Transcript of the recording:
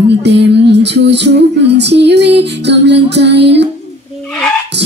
เต็มชูชุบชีวิตกำลังใจ